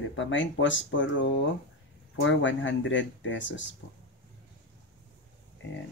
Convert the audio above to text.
Pamain Posporo for 100 pesos po. Ayan.